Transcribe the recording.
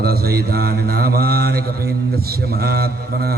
సహితాని నామాని కపీంద్రస్య మహాత్మనః.